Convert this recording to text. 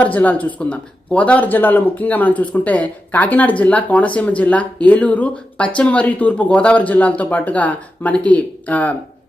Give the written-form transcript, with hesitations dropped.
జిల్లాలు చూసుకుందాం. గోదావరి జిల్లాలో ముఖ్యంగా మనం చూసుకుంటే కాకినాడ జిల్లా, కోనసీమ జిల్లా, ఏలూరు, పశ్చిమ మరియు తూర్పు గోదావరి జిల్లాలతో పాటుగా మనకి